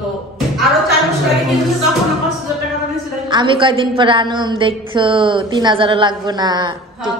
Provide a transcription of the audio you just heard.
আরো 4 বছর আগে কিনছে, তখন 5,000 টাকা নিয়েছিল। আমি কয়দিন পর আনুম দেখো, 3,000 লাগবো না।